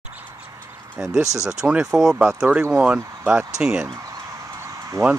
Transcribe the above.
And this is a 24 by 31 by 10. One